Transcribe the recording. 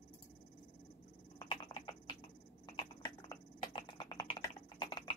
(no speech)